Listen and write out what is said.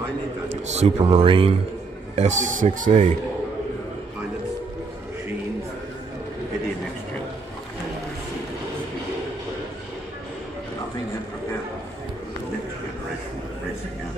Supermarine S6A. Pilots, machines, heady mixture. Nothing had prepared them for the next generation of racing.